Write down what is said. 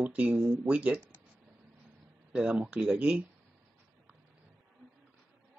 Routing Widget. Le damos clic allí.